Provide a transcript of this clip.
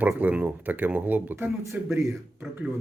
Прокляну, таке могло бути. Та ну це бред, прокльон.